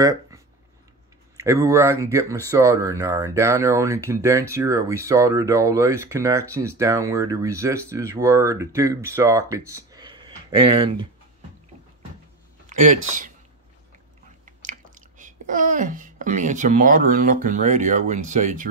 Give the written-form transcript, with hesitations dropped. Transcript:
Everywhere I can get my soldering iron. Down there on the condenser, we soldered all those connections down where the resistors were, the tube sockets, and it's, I mean, it's a modern looking radio. I wouldn't say it's